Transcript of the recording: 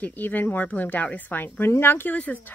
Get even more bloomed out is fine. Ranunculus is